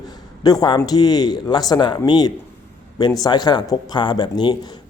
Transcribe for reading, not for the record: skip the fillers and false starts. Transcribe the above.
ด้วยความที่ลักษณะมีด เป็นไซส์ขนาดพกพาแบบนี้